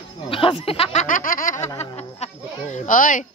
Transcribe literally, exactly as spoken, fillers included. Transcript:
Oy.